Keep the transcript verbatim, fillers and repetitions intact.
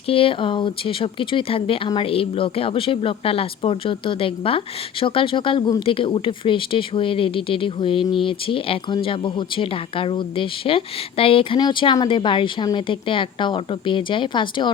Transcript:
আজকে হচ্ছে সব কিছুই থাকবে আমার এই ব্লগে। অবশ্যই ব্লগটা লাস্ট পর্যন্ত দেখবা। সকাল সকাল ঘুম থেকে উঠে ফ্রেশ ট্রেশ হয়ে রেডি টেডি হয়ে নিয়েছি। এখন যাব হচ্ছে ঢাকার উদ্দেশ্যে। তাই এখানে হচ্ছে আমাদের বাড়ির সামনে থেকে একটা অটো পেয়ে যায়। ফার্স্টে।